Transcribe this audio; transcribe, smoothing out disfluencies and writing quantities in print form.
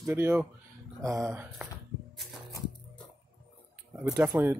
Video. I would definitely